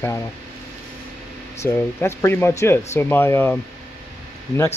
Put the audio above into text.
Panel. So that's pretty much it. So my next